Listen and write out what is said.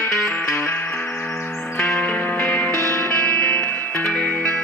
(no speech)